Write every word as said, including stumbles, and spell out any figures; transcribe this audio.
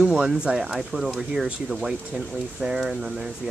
Ones I, I put over here, see the white tint leaf there, and then there's the